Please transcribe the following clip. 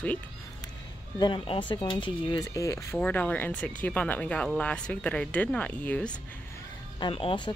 Week. Then I'm also going to use a $4 instant coupon that we got last week that I did not use. I'm also